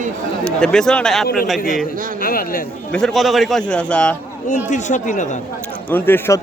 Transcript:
বেসন আপনার নাকি? বেসন কত করে কয়েছে চাচা? 2900 3000। 2900।